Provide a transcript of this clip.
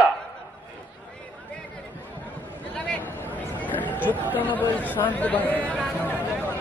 झुकताना बैल शांत.